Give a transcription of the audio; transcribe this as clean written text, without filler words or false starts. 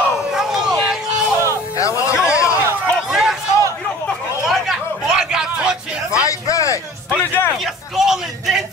That was a ball. You don't fucking Boy, I got tortured. Fight back. Hold it down. Your skull and then.